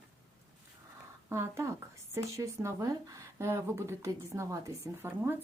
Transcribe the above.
Так, це щось нове, ви будете дізнаватись інформацію.